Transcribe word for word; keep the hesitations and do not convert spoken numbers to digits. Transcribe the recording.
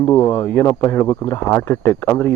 ಒಂದು ಏನಪ್ಪ ಹೇಳಬೇಕಂದ್ರೆ ಹಾರ್ಟ್ ಅಟ್ಯಾಕ್ ಅಂದರೆ.